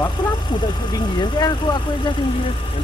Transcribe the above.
Aku lampu tak cukup tinggi. Nanti aku adjust tinggi ni.